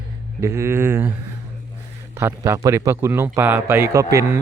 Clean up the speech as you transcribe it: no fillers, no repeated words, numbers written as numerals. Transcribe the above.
เด้อ ถัดจากพระเดชพระคุณหลวงตาไปก็เป็น